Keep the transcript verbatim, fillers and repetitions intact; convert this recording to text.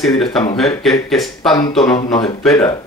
Decidir esta mujer? ¿Qué, qué espanto nos, nos espera?